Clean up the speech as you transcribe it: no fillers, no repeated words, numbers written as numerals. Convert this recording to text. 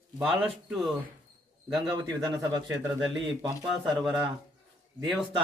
ಭಾಳಷ್ಟು ಗಂಗಾವತಿ ವಿಧಾನಸಭಾ ಕ್ಷೇತ್ರದಲ್ಲಿ ಪಂಪಾ ಸರೋವರ ದೇವಸ್ಥಾನ.